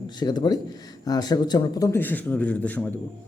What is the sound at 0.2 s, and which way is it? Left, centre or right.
Speech, centre.